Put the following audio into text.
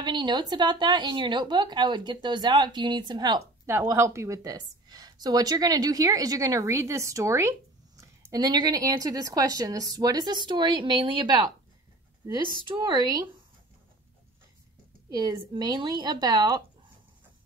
Any notes about that in your notebook, I would get those out if you need some help. That will help you with this. So what you're going to do here is you're going to read this story, and then you're going to answer this question. What is this story mainly about? This story is mainly about